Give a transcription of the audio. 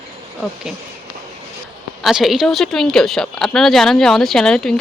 ওকে, আচ্ছা, এটা হচ্ছে টুইঙ্কেল শপ। আপনারা জানেন যে আমাদের চ্যানেলে টুইঙ্কেল।